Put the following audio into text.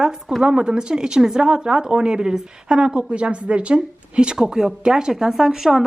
Kullanmadığımız için içimiz rahat rahat oynayabiliriz. Hemen koklayacağım sizler için. Hiç koku yok. Gerçekten sanki şu anda